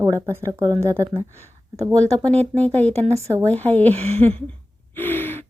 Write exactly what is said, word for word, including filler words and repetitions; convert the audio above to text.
एवढा पसारा करून जातात ना. आता बोलता पण येत नाही काही, त्यांना सवय आहे.